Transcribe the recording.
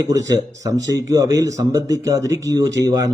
കുറിച്ച് സംശയിക്കുകയോ അവയിൽ സംബന്ധിക്കാതിരിക്കുകയോ ചെയ്യുവാൻ.